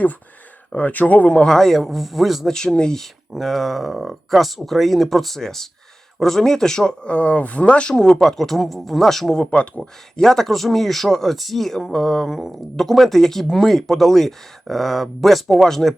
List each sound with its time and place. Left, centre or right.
0.8 s speech: left
1.5 s speech: centre
2.5 s speech: centre
3.3 s speech: centre
8.1 s speech: centre
9.4 s speech: left
9.8 s speech: centre